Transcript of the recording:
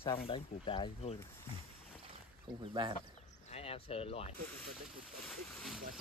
Xong đánh củ cải thì thôi rồi. Không phải bàn. Ai em sợ loại.